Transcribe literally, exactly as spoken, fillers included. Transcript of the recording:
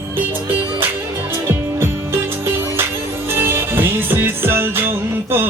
Misi Saljong.